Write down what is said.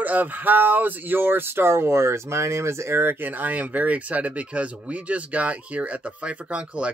Of How's Your Star Wars? My name is Eric, and I am very excited because we just got here at the Pfeifercon